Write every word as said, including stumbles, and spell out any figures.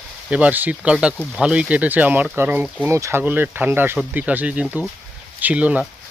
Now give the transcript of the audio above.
এবার শীতকালটা খুব ভালোই কেটেছে আমার, কারণ কোনো ছাগলের ঠান্ডা সর্দি কাশি কিন্তু ছিল না।